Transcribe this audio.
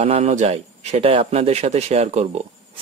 বানানো যায় সেটাই আপনাদের সাথে শেয়ার করব।